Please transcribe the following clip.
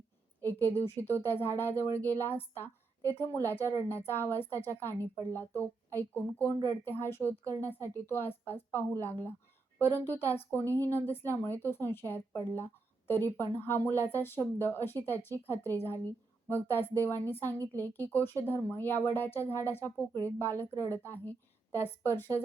एके दिवशी तो त्या झाडाजवळ गेला असता तेथे मुलाच्या रडण्याचा आवाज त्याच्या कानी पडला. तो ऐकून कोण रडते हा शोध करण्यासाठी तो आसपास पाहू लागला. परंतु त्यास कोणीही न दिसल्यामुळे तो संशयात पडला. तरी पण हा मुलाचाच शब्द अशी त्याची खात्री झाली. मग त्यास देवांनी सांगितले की कोशधर्म या वडाच्या झाडाच्या पोकळीत बालक रडत आहे. त्यास स्पर्श.